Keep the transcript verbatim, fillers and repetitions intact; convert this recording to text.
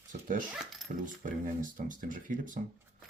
Це теж плюс в порівнянні з, там, з тим же Philips.